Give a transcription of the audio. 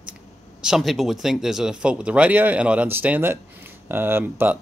Some people would think there's a fault with the radio, and I'd understand that, but